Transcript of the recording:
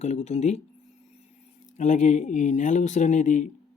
కలుగుతుంది. అలాగే ఈ నేల ఉసిరి అనేది.